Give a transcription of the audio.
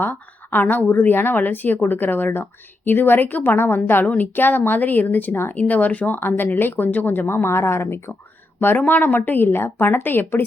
ஆனால் உறுதியான வளர்ச்சியை கொடுக்குற வருடம். இது வரைக்கும் பணம் வந்தாலும் நிற்காத மாதிரி இருந்துச்சுன்னா இந்த வருஷம் அந்த நிலை கொஞ்சம் கொஞ்சமாக மாற ஆரம்பிக்கும். வருமானம் மட்டும் இல்லை, பணத்தை எப்படி